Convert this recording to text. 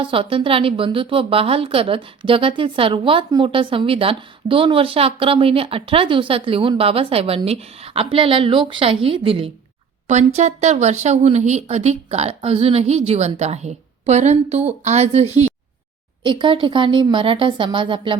स्वातंत्र्य आणि बंधुत्व बहाल करत जगातील सर्वात मोठं संविधान 2 वर्ष 11 महिने 18 दिवसात लिहून बाबासाहेबांनी आपल्याला लोकशाही दिली. 75 वर्षाहूनही अधिक काळ अजूनही जिवंत आहे. परंतु आजही एका ठिकाणी मराठा समाज आपल्या.